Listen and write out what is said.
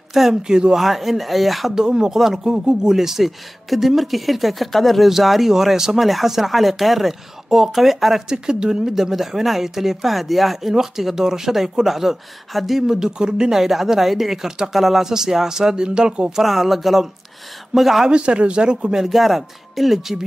Fahamkeedu ahaa in ay hadda u muuqdaan kuwa ku guuleystay kadib markii xilka ka qadan ra-iisul wasaarihii hore ee Soomaaliya Xasan Cali Kheyre oo qabay aragti ka duwan midda madaxweynaha iyo taliya Fahad ee ah in waqtiga doorashada ay ku dhacdo, haddii muddo kordhin ay dhacdana ay dhici karto qalalaaso siyaasadeed in dalka uu faraha la galo. Magacaabista ra-isul wasaare kumeel gaara in la jibiyo.